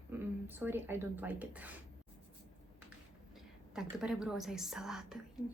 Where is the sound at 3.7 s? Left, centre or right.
Centre.